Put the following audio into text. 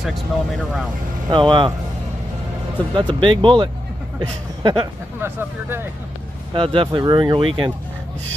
Millimeter round. Oh wow, that's a big bullet. Mess up your day. That'll definitely ruin your weekend.